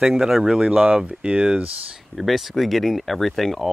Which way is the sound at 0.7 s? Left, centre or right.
Right.